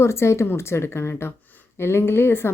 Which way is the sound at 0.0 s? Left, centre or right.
Left.